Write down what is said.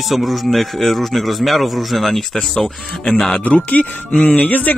Są różnych rozmiarów, różne na nich też są nadruki. Jest jak